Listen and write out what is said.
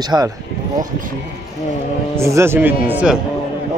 Cḥal? 54. Zenzat i midden, nsa.